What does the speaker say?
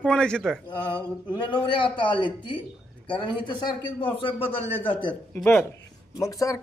कोण आहे तिथं? ननवरे आता आले ती, कारण इथं सारखेच भाऊसाहेब बदलले जातात. मग सारखे.